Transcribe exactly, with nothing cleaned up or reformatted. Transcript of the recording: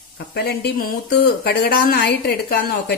കപ്പലണ്ടി മൂത്ത് കടുകടാന്നായിട്ട് എടുക്കാൻ നോക്കരുത്.